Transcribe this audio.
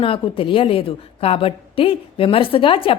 నాకు తెలియలేదు కాబట్టి విమర్శగా.